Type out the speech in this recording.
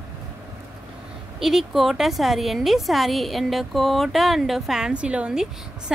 ఇది కోటా శారీ అండి. Sari and quota and ఫ్యాన్సీలో ఉంది.